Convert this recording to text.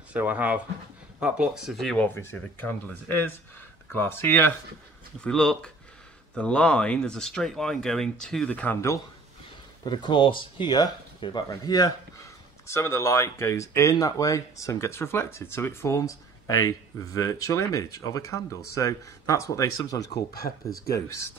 So I have, that blocks the view, obviously, the candle as it is, the glass here. If we look, the line, there's a straight line going to the candle, but of course here, go back round here, some of the light goes in that way, some gets reflected, so it forms a virtual image of a candle. So that's what they sometimes call Pepper's ghost.